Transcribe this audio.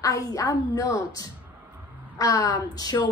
I am not showing.